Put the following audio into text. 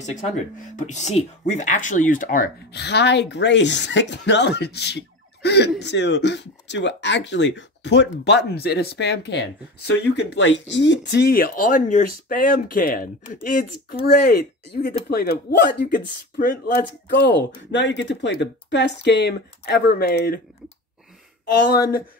600. But you see, we've actually used our high-grade technology to actually put buttons in a Spamcan. So you can play E.T. on your Spamcan. It's great. You get to play the what? You can sprint. Let's go. Now you get to play the best game ever made on